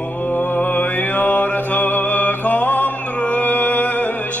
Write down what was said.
Mă iartă că am greșit.